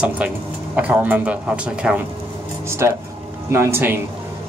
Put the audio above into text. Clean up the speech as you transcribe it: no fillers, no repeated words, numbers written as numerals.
Something. I can't remember how to count. Step 19.